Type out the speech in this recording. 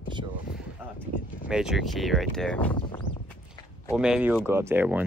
Show up for it. I'll have to get Major key right there. Well, maybe we'll go up there one.